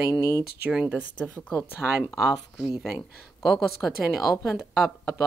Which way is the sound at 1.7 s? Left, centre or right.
Right.